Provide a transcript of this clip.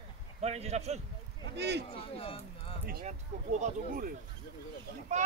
Marian, idziesz naprzód? Tylko głowa do góry.